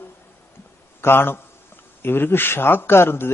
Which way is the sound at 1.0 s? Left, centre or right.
Left.